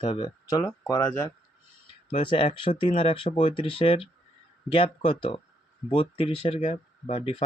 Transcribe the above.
হবে। চলো করা যাক। বলছে 103 আর 135-এর গ্যাপ কত? 32-এর গ্যাপ বা।